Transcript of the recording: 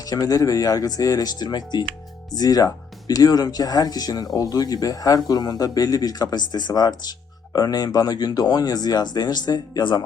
Mahkemeleri ve Yargıtay'ı eleştirmek değil. Zira biliyorum ki her kişinin olduğu gibi her kurumun da belli bir kapasitesi vardır. Örneğin bana günde 10 yazı yaz denirse yazamam.